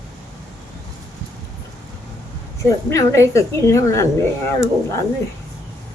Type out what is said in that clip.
แซ่บแนวใดก็กินแนวนั้นแหละลูกหลานเอ้ย